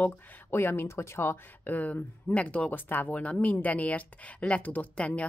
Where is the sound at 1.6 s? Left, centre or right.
Left.